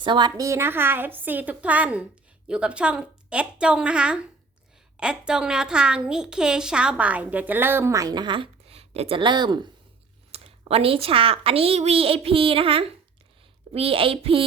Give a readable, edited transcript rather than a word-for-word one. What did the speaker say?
สวัสดีนะคะ FC ทุกท่าน อยู่กับช่องเอสจงนะคะ เอสจงแนวทางนิเคเช้าบ่าย เดี๋ยวจะเริ่มใหม่นะคะ เดี๋ยวจะเริ่ม วันนี้เช้า อันนี้ VIP นะคะ VIP.